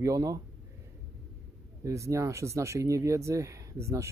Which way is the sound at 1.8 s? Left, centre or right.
Right.